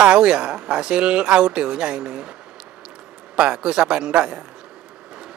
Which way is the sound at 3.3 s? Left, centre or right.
Right.